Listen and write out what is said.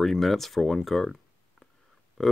3 minutes for one card.